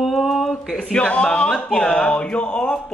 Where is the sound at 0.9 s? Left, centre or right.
Left.